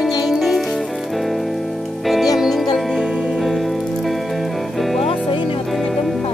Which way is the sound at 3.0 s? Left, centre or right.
Centre.